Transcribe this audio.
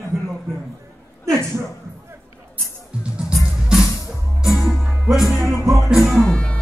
I love them. Next track. When me look out there now.